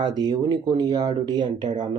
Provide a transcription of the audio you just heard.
దేవుని కొనియాడుడి అంటాడు.